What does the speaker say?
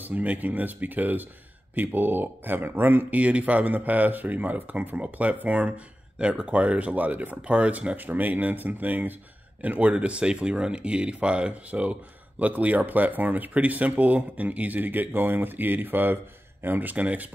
Making this because people haven't run E85 in the past, or you might have come from a platform that requires a lot of different parts and extra maintenance and things in order to safely run E85. So luckily our platform is pretty simple and easy to get going with E85, and I'm just going to explain.